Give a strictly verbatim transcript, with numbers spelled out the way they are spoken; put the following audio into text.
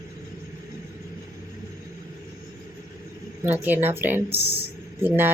ఓకేనా ఫ్రెండ్స్? తిన్నారా?